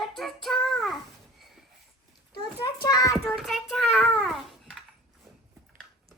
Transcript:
Cha.